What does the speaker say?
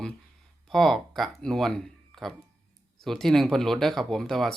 พ่อกะนวลครับ สูตรที่หนึ่งเพิ่นหลุดได้อครับผมแต่ว่า